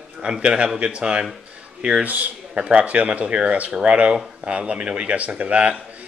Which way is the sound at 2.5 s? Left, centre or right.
Right.